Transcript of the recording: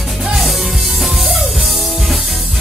Hey! Woo!